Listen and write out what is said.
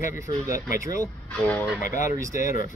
Heavy for my drill, or my battery's dead, or I